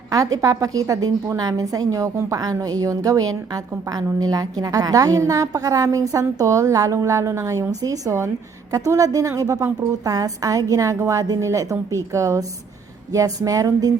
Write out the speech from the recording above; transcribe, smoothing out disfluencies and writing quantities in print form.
At ipapakita din po namin sa inyo kung paano iyon gawin at kung paano nila kinakain. At dahil napakaraming santol, lalong-lalo na ngayong season, katulad din ng iba pang prutas ay ginagawa din nila itong pickles. Yes, meron din.